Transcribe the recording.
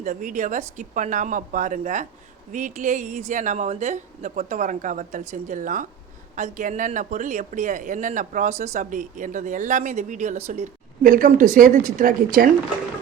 இந்த வீடியோவை ஸ்கிப் பண்ணாமல் பாருங்கள். வீட்டிலே ஈஸியாக நம்ம வந்து இந்த கொத்தவரங்காய் வத்தல் செஞ்சிடலாம். அதுக்கு என்னென்ன பொருள், எப்படி என்னென்ன ப்ராசஸ் அப்படி என்றது எல்லாமே இந்த வீடியோவில் சொல்லியிருக்கேன். Welcome to Sethu Chitra kitchen.